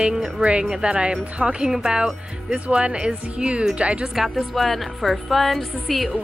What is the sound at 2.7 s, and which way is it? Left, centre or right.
Music, right.